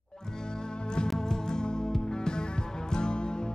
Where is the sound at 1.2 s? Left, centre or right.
Centre.